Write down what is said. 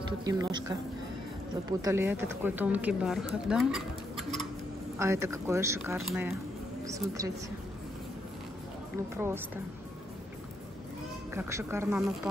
Тут немножко запутали. Это такой тонкий бархат, да? А это какое шикарное. Посмотрите. Ну просто. Как шикарно оно.